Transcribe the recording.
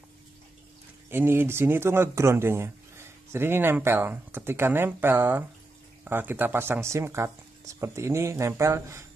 Ini di sini tuh ngeground dianya. Jadi ini nempel. Ketika nempel, kita pasang SIM card seperti ini nempel.